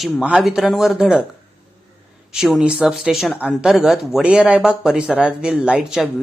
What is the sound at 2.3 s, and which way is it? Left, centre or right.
A woman's voice, centre.